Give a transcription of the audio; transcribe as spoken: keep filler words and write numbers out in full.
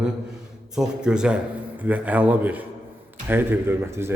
Çox gözəl və əla bir həyət evidir, hörmətli izləyicilər.